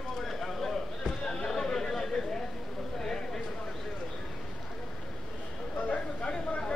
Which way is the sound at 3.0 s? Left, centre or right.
Centre.